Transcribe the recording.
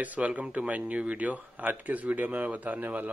Welcome to my new video. आज के इस वीडियो में मैं बताने वाला